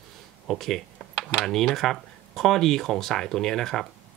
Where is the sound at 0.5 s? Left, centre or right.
Centre.